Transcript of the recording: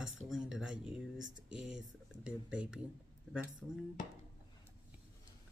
Vaseline that I used is the baby Vaseline.